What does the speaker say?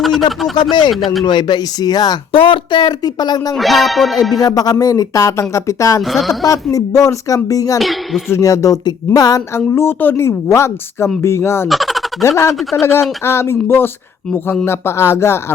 Uwi na po kami ng Nueva Ecija. 4:30 pa lang ng hapon ay binaba kami ni Tatang Kapitan sa tapat ni Bons Kambingan. Gusto niya daw tikman ang luto ni Wags Kambingan. Galante talaga ang aming boss. Mukhang napaaga.